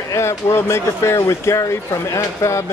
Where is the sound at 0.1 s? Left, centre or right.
Left.